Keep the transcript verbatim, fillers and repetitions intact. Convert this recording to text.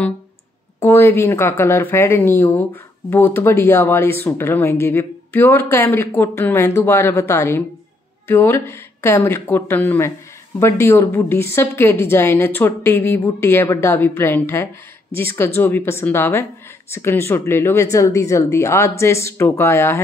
कोई भी इनका कलर फेड नहीं हो, बहुत बढ़िया वाले सूट रहेंगे वे। Pure cambric cotton में, दोबारा बता रही हूँ, pure cambric cotton में बड्डी और बूढ़ी सबके डिजाइन है, छोटी भी बूटी है, बड़ा भी प्रिंट है। जिसका जो भी पसंद आवे स्क्रीनशॉट ले लो वे जल्दी जल्दी। आज स्टॉक आया है।